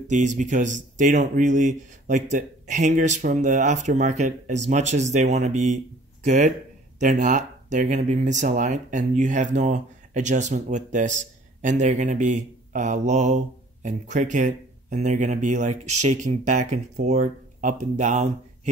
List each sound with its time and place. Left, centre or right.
0.1 s speech: right